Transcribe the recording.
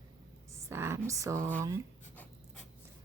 32.